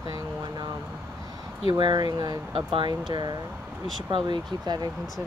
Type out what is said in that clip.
Thing when you're wearing a binder, you should probably keep that in consideration.